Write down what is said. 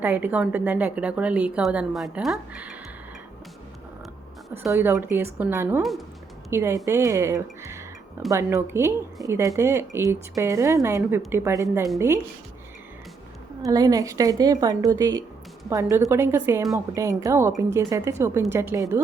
టైట్గా ఉంటుందండి, ఎక్కడా కూడా లీక్ అవ్వదనమాట. సో ఇది ఒకటి తీసుకున్నాను. ఇదైతే బన్నుకి, ఇదైతే ఈచ్ పేర్ 950 పడిందండి. అలాగే నెక్స్ట్ అయితే పండుది కూడా ఇంకా సేమ్ ఒకటే, ఇంకా ఓపెన్ చేసి అయితే చూపించట్లేదు.